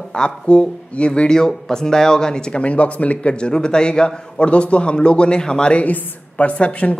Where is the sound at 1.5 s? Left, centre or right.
Centre.